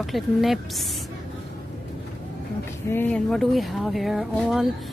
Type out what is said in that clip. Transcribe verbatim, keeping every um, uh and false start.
Chocolate nips. Okay, and what do we have here? All.